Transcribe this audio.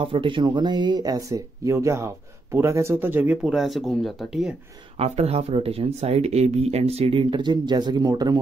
Half rotation होगा ना, ये ऐसे, ये हो गया हाफ। पूरा कैसे होता है, जब ये पूरा ऐसे घूम जाता है, ठीक है। After half rotation side AB and CD interchange, जैसा कि मोटर में।